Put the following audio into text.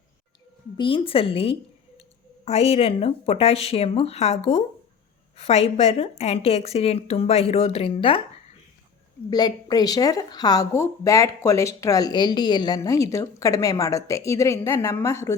ಬೀನ್ಸಲ್ಲಿ iron, potassium ಹಾಗೂ fibre, ಆ್ಯಂಟಿ accident ತುಂಬ ಇರೋದ್ರಿಂದ ಬ್ಲಡ್ ಪ್ರೆಷರ್ ಹಾಗೂ ಬ್ಯಾಡ್ ಕೊಲೆಸ್ಟ್ರಾಲ್ LDL ಅನ್ನು ಇದು ಕಡಿಮೆ ಮಾಡುತ್ತೆ. ಇದರಿಂದ ನಮ್ಮ.